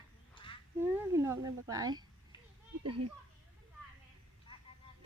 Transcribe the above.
พี่น้องได้บักหลาย